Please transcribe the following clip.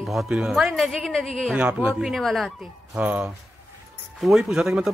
बहुत पीने वाला। हमारी नदी की नदी गई, बहुत पीने वाला हाथी। हाँ, तो वही पूछा था कि मतलब।